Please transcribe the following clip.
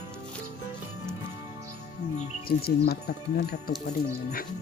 จริง ๆ มัดแบบเงื่อนกระตุกก็ดีนะ